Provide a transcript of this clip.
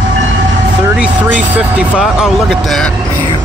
33.55. Oh, look at that. Man.